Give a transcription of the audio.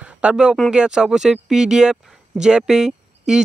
তাৰবাবে আপোনালোকে ইয়াত চাব পাৰিছে PDF, JPEG।